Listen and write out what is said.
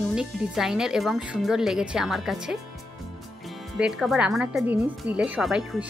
Unique ডিজাইনের এবং সুন্দর লেগেছে আমার কাছে। বেড কভার এমন একটা জিনিস দিলে সবাই খুশি।